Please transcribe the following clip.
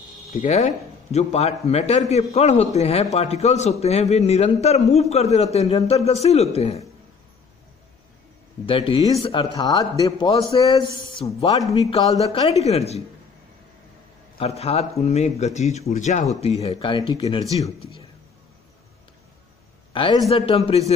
ठीक है, जो मैटर के कण होते हैं, पार्टिकल्स होते हैं, वे निरंतर मूव करते रहते हैं, निरंतर गतिशील होते हैं। That is, अर्थात they possess what we call the kinetic energy, अर्थात उनमें गतिज ऊर्जा होती है, काइनेटिक एनर्जी होती है। As the temperature